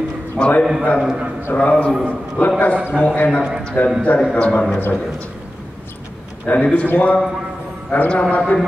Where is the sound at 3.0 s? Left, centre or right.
Left.